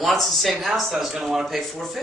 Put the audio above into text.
Wants the same house that I was going to want to pay 450.